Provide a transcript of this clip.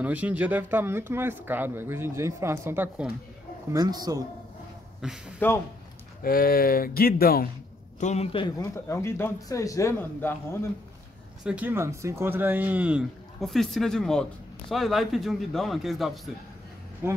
Hoje em dia deve estar muito mais caro, velho. Hoje em dia a inflação tá como? Comendo solto. Então, guidão. Todo mundo pergunta. É um guidão de CG, mano, da Honda. Isso aqui, mano, se encontra em oficina de moto. Só ir lá e pedir um guidão, mano, que eles dão pra você. Vamos